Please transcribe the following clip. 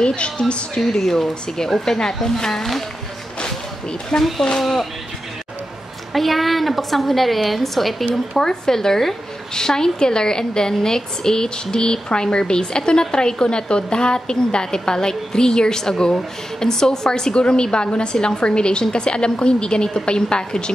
HD Studio. Sige, open natin ha. Wait lang po. Ayan, nabuksan ko na rin. So, ito yung Pore Filler, Shine Killer, and then NYX HD Primer Base. Ito na-try ko na to dating-dati pa, like 3 years ago. And so far, siguro may bago na silang formulation kasi alam ko hindi ganito pa yung packaging.